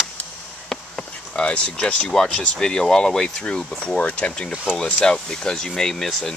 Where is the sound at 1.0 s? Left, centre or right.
Left.